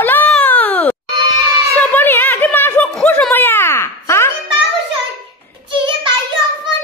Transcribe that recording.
喽！小宝莲，跟妈说哭什么呀？啊？姐姐把药放。